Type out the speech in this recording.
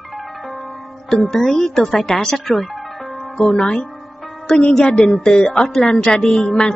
Tuần tới tôi phải trả sách rồi, cô nói. Có những gia đình từ Auckland ra đi mang.